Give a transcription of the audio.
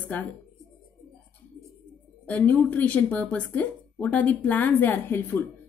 Nutrition பர்பஸ்க்கு what are the plants they are helpful?